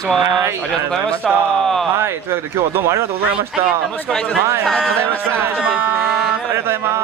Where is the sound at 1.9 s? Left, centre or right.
Right.